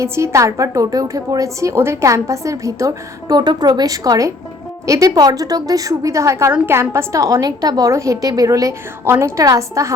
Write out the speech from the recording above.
তারপর টোটো উঠে পড়েছি। ওদের ক্যাম্পাসের ভিতর টোটো প্রবেশ করে। এতে পর্যটকদের সুবিধা হয়, কারণ ক্যাম্পাসটা অনেকটা বড়, হেঁটে বেরোলে অনেকটা রাস্তা।